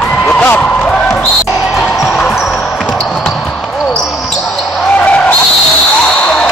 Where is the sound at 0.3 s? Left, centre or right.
Left.